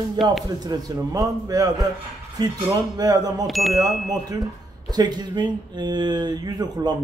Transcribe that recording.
Yağ filtresini MAN veya da Filtron veya da motor yağı Motul 8100'ü kullanmış.